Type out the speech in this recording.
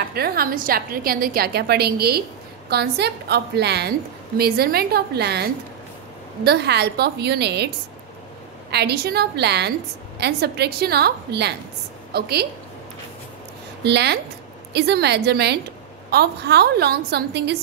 Chapter, हम इस chapter के अंदर क्या क्या पढ़ेंगे? Concept of length, measurement of length, the help of units, addition of lengths and subtraction of lengths. Okay, length is a measurement of how long something is.